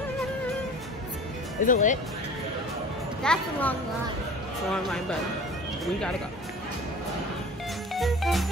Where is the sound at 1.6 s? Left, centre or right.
Centre.